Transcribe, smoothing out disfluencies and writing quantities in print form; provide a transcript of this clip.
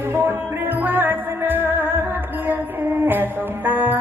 บุญหรือวาสนา เพียงแค่สบตา